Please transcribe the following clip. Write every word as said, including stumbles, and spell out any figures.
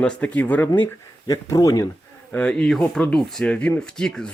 У нас такий виробник, як Пронін, е, і його продукція. Він втік з